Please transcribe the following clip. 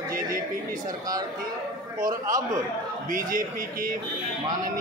JJP की सरकार थी और अब बीजेपी की माननीय।